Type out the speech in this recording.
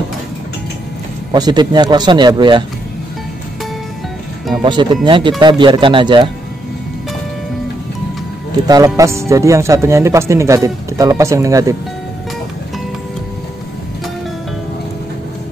Positifnya klakson ya bro ya. Nah, positifnya kita biarkan aja, kita lepas. Jadi yang satunya ini pasti negatif, kita lepas yang negatif.